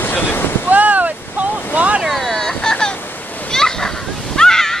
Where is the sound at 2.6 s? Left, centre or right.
Centre.